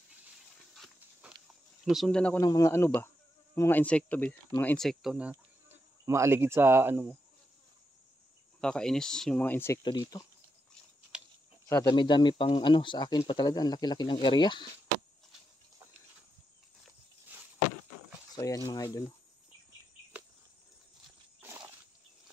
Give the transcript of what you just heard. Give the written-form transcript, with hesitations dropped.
Sinusundan ako ng mga ano ba? Ng mga insekto, mga insekto na umaaligid sa ano mo. Kakainis yung mga insekto dito. Sa dami-dami pang ano, sa akin pa talaga, ang laki-laki ng area. So ayan mga idol.